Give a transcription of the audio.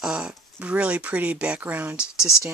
Really pretty background to stand.